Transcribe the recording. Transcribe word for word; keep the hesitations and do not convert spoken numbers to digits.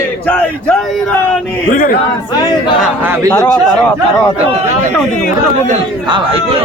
జై జై రాణి. తర్వాత తర్వాత తర్వాత. అయిపోయింది.